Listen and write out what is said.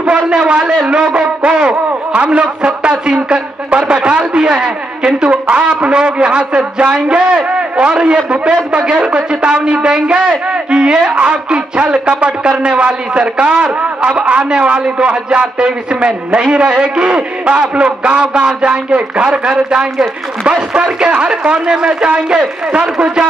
बोलने वाले लोगों को हम लोग सत्तासीन पर बैठा दिए हैं, किंतु आप लोग यहाँ से जाएंगे और ये भूपेश बघेल को चेतावनी देंगे कि ये आपकी छल कपट करने वाली सरकार अब आने वाली 2023 में नहीं रहेगी। आप लोग गांव-गांव जाएंगे, घर-घर जाएंगे, बस्तर के हर कोने में जाएंगे, सरगुजा।